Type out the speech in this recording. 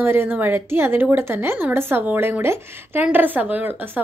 വരെ ഒന്ന് വഴറ്റി അതിന്റെ കൂടെ തന്നെ നമ്മുടെ സവോളയും കൂടെ 2.5 സവോള.